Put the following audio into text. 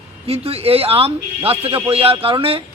কিন্তু এই আম গাছ থেকে পড়ে যাওয়ার কারণে।